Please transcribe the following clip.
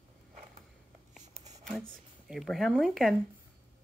That's Abraham Lincoln.